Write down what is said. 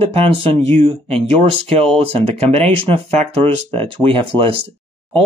Depends on you and your skills and the combination of factors that we have listed.